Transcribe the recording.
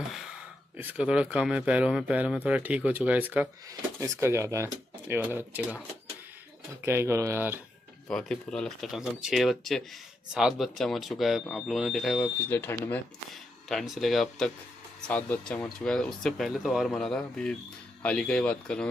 इसका थोड़ा कम है पैरों में थोड़ा ठीक हो चुका है इसका ज़्यादा है ये वाला बच्चे का। तो क्या ही करो यार, बहुत ही बुरा लगता है। कम से कम 6 बच्चे 7 बच्चा मर चुका है। आप लोगों ने देखा होगा पिछले ठंड में, ठंड से लेकर अब तक 7 बच्चा मर चुका है। उससे पहले तो और मरा था, अभी हाल ही का ही बात कर रहा हूँ।